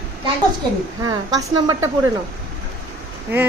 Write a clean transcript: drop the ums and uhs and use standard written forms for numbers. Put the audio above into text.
হ্যাঁ, 5 নাম্বারটা পড়ে নাও। হ্যাঁ।